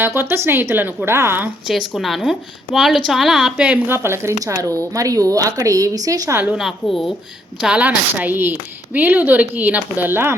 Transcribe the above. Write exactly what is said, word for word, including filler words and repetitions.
కొత్త స్నేహితులను కూడా చేసుకున్నాను. వాళ్ళు చాలా ఆప్యాయంగా పలకరించారు మరియు అక్కడి విశేషాలు నాకు చాలా నచ్చాయి. వీలు దొరికినప్పుడల్లా.